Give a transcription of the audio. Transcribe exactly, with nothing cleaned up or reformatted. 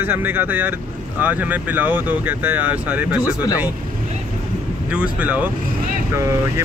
हमने कहा था यार आज हमें पिलाओ, तो कहता है यार सारे पैसे तो नहीं, जूस पिलाओ। तो ये।